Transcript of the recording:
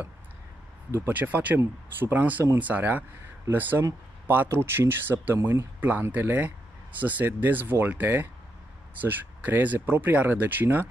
După ce facem supraînsămânțarea, lăsăm 4-5 săptămâni plantele să se dezvolte, să-și creeze propria rădăcină.